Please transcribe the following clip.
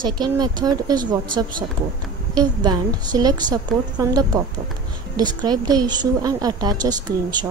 Second method is WhatsApp support. If banned, select support from the pop-up. Describe the issue and attach a screenshot.